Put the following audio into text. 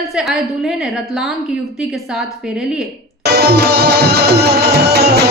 से आए दूल्हे ने रतलाम की युवती के साथ फेरे लिए।